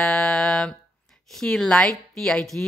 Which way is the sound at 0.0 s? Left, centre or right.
Centre.